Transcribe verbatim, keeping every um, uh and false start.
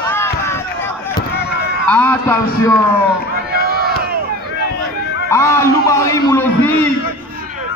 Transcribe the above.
Attention. Ah, Loubari Moulozi.